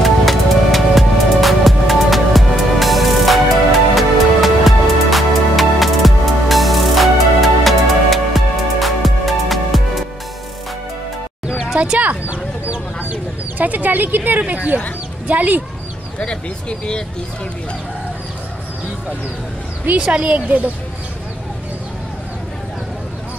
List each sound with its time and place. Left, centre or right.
0.0 s music: centre
11.8 s chicken: right
14.4 s speech: right
16.2 s speech: left
20.0 s speech: right